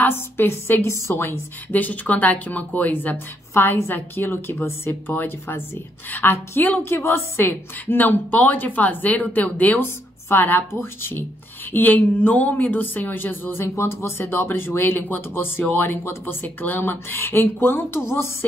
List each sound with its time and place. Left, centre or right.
0.0 s speech: left
1.7 s speech: left
3.5 s speech: left
6.9 s a woman's voice: left
7.8 s speech: left
14.2 s speech: left